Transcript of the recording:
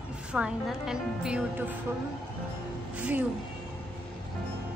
Final and beautiful view.